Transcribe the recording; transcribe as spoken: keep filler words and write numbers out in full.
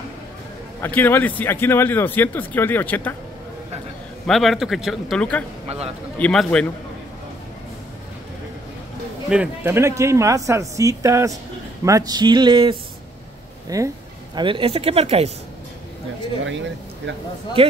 Aquí no vale, aquí no vale doscientos, aquí vale ochenta. Más barato que en Toluca. Más barato que en Toluca. Y más bueno. Miren, también aquí hay más salsitas, más chiles. ¿Eh? A ver, ¿este qué marca es? Mira, señor, ahí, mire, mira. ¿Qué?